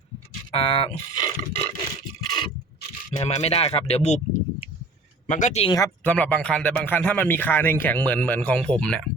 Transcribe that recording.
แม่มาไม่ได้ครับ เดี๋ยวบุบ มันก็จริงครับสำหรับบางคันแต่บางคันถ้ามันมีคานแข็งๆเหมือนของผมเนี่ย